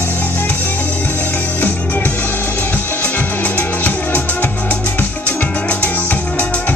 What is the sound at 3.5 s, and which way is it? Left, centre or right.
Music, left.